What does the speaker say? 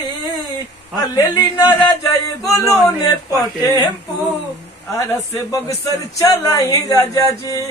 आ लेली ना राजा एगो लोने पर टेम्पू, आरा से बक्सर चलाई राजा जी।